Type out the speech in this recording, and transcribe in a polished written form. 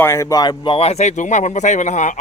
บอกว่าใส่ถุงมา เพิ่นบ่ใส่ เพิ่นหา